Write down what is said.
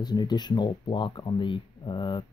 There's an additional block on the